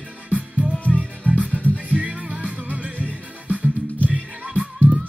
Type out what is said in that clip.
Oh, treat her like a lady.